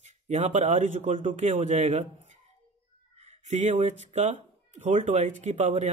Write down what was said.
यहाँ पर R is equal to K हो जाएगा। CaOH का होल ट्वाइस की पावर।